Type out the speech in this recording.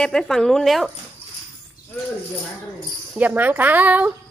ไปฝั่งนู้นแล้ว เออเหยียบหางเขาเลย เหยียบหางเขา